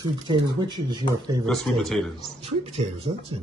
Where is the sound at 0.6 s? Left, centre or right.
Centre.